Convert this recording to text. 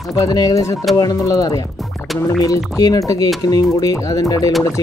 അപ്പോൾ അതിന് ഏകദേശം എത്ര വേണമെന്നുള്ളത് അറിയാം. അപ്പോൾ നമ്മൾ മിൽക്കി നട്ട് കേക്കിനെയും കൂടി അതിന്റെ ഇടയിലൂടെ.